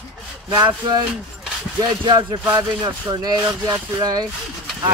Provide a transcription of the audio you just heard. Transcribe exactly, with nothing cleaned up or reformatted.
Maslin, great job surviving those tornadoes yesterday.